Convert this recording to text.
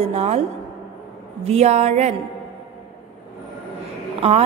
நாள் வியாழன்.